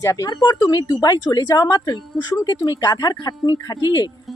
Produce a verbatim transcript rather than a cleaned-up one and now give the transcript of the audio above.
যাবে। তারপর তুমি দুবাই চলে যাওয়া মাত্রই কুসুমকে তুমি গাধার খাটনি খাটিয়ে।